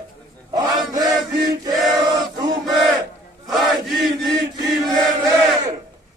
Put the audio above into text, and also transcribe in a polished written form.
Αν δεν δικαιωθούμε, θα γίνει κιλελέ.